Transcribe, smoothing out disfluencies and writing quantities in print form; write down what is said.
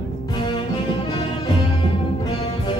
(no speech)